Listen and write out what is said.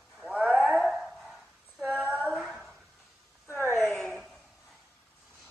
1, 2, 3.